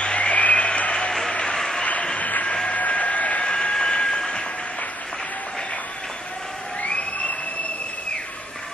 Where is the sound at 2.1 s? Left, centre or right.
Left.